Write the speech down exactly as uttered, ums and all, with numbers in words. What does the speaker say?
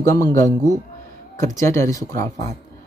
Juga mengganggu kerja dari sukralfat.